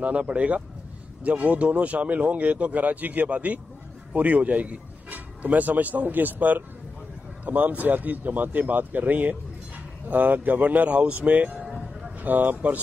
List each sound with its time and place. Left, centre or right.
0.0 s a man's voice: right
11.6 s a sound: centre
12.2 s speech: right